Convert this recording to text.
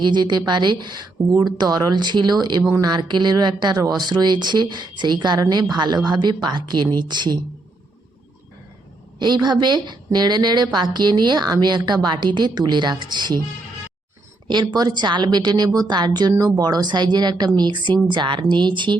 যেতে পারে। গুড় তরল ছিল এবং নারকেলেরও একটা রস রয়েছে, সেই কারণে ভালোভাবে পাকিয়ে নিচ্ছি। এইভাবে নেড়ে নেড়ে পাকিয়ে নিয়ে আমি একটা বাটিতে তুলে রাখছি। এরপর চাল বেটে নেব। তার জন্য বড় সাইজের একটা মিক্সিং জার নিয়েছি।